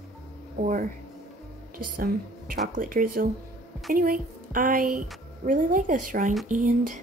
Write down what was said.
Or just some chocolate drizzle. Anyway, I really like this drawing and